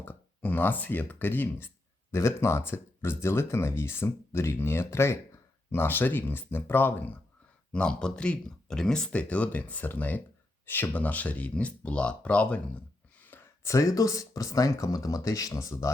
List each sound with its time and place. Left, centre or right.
0.0 s speech: left
7.7 s speech: centre
13.2 s speech: left